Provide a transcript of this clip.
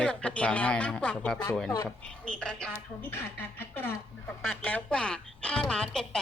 พกพาง่ายนะฮะสภาพสวยนะครับ มีประชาชนที่ผ่านการคัดกรองคุณสมบัติแล้วกว่า5 ล้าน7แส